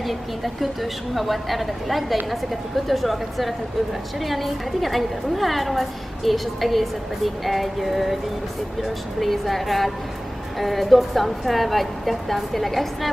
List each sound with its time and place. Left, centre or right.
0.0 s a woman's voice: centre